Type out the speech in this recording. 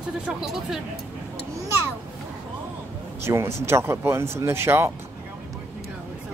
To the chocolate button. No. Do you want some chocolate buttons from the shop? No.